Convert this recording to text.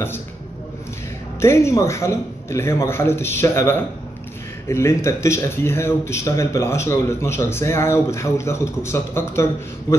نفسك. تاني مرحلة اللي هي مرحلة الشقة بقى، اللي انت بتشقى فيها وبتشتغل بال10 وال12 ساعة وبتحاول تاخد كورسات أكتر.